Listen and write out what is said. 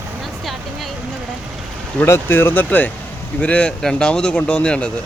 ഇവിടെ തീർന്നിട്ടേ ഇവർ രണ്ടാമത് കൊണ്ടുവന്നതാണിത്.